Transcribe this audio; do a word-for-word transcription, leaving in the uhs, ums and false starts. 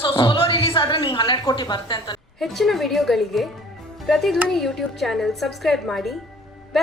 So solo release ಆದ್ರೆ ನಿಮ್ಗೆ ಹನ್ನೆರಡು ಕೋಟಿ ಬರುತ್ತೆ ಅಂತ. ಹೆಚ್ಚಿನ ವಿಡಿಯೋಗಳಿಗೆ ಪ್ರತಿಧ್ವನಿ YouTube channel subscribe ಮಾಡಿ.